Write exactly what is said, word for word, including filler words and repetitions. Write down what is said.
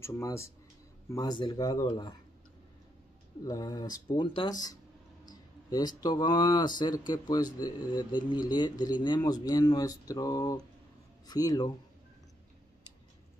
Más, más delgado la, las puntas. Esto va a hacer que pues de, de, delineemos bien nuestro filo.